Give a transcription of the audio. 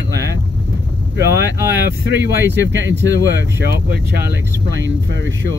There. Right, I have three ways of getting to the workshop, which I'll explain very shortly.